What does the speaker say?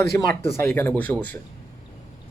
বাংলাদেশি মারতে চায় এখানে বসে বসে।